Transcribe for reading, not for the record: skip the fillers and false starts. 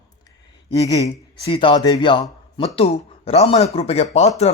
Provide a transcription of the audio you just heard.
ಹೀಗೆ ಸೀತಾದೇವಿಯ ಮತ್ತು ರಾಮನ ಕೃಪೆಗೆ ಪಾತ್ರ.